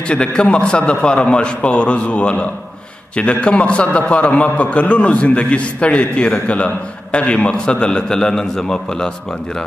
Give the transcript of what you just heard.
چې د کوم مقصد لپاره ما شپه ورځ ووهله، چې د کوم مقصد لپاره ما په کلونو زندگی ستړې تېره کړله، هغې مقصد الله تعالی نن زما په لاس باندې.